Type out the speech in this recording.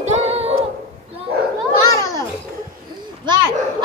Para, Léo. Vai.